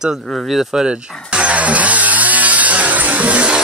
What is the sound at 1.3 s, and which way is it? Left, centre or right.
Chainsaw, right.